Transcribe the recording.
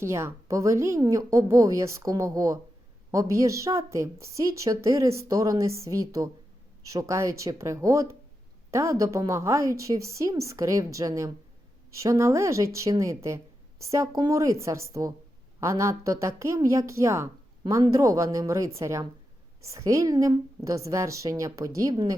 Я по велінню обов'язку мого об'їжджати всі чотири сторони світу, шукаючи пригод та допомагаючи всім скривдженим, що належить чинити всякому рицарству, а надто таким, як я, мандрованим рицарям, схильним до звершення подібних.